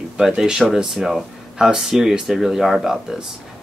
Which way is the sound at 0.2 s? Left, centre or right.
Centre.